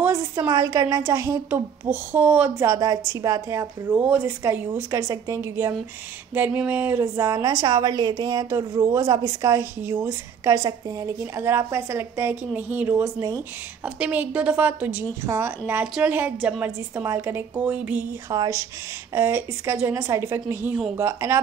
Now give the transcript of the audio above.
रोज़ इस्तेमाल करना चाहें तो बहुत ज़्यादा अच्छी बात है, आप रोज़ इसका यूज़ कर सकते हैं, क्योंकि हम गर्मी में रोज़ाना शावर लेते हैं तो रोज़ आप इसका यूज़ कर सकते हैं। लेकिन अगर आपको ऐसा लगता है कि नहीं रोज़ नहीं, हफ्ते में एक दो दफ़ा, तो जी हाँ नेचुरल है, जब मर्ज़ी इस्तेमाल करें, कोई भी हार्श इसका जो है ना साइड इफ़ेक्ट नहीं होगा। एंड आप।